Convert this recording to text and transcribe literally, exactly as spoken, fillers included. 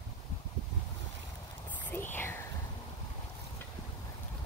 Let's see.